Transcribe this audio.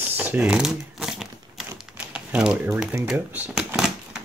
See how everything goes.